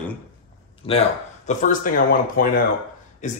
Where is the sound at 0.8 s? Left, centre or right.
Centre.